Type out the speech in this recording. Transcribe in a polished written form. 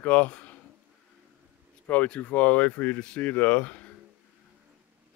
Off. It's probably too far away for you to see though.